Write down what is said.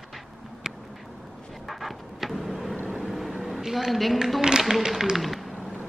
이거는 냉동 브로콜리.